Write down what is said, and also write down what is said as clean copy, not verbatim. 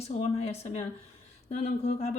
서원하였으면 너는 그 값을.